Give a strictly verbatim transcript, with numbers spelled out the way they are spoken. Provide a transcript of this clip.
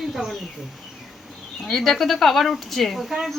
এই দেখো দেখো আবার উঠছে। ওখানে।